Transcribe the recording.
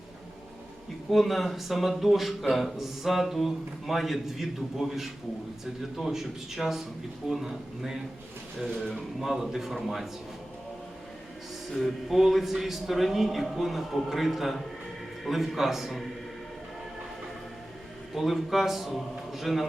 Ікона, сама дошка ззаду має дві дубові шпуги. Це для того, щоб з часом ікона не мала деформацію. По лицевій стороні ікона покрита левкасом. По левкасу вже на